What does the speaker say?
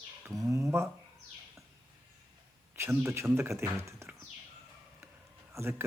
ತುಂಬ ಚಂದ ಚಂದ ಕತೆ ಹೇಳ್ತಿದ್ದರು. ಅದಕ್ಕೆ.